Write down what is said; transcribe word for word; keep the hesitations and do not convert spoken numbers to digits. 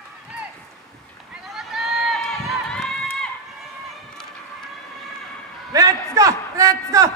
レッツゴーレッツゴー。